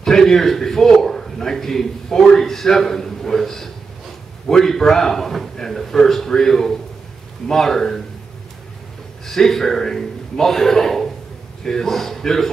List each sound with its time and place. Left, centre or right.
0.0 s a man's voice: centre
9.2 s a man's voice: centre